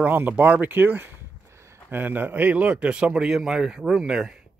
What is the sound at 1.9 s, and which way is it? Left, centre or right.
A man's voice, right.